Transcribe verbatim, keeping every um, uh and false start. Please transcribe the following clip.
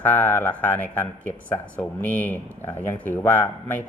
ค่าราคาในการเก็บสะสมนี่ยังถือว่าไม่